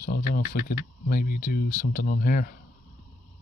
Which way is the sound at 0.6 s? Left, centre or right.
Left.